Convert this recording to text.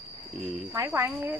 Ừ. Máy của anh ấy.